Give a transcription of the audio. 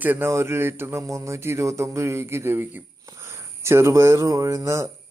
വെളിച്ചെണ്ണ ഒരു ലിറ്ററിന് 329 രൂപയ്ക്ക് ലഭിക്കും. ചെറുപയർ, ഉഴുന്ന്.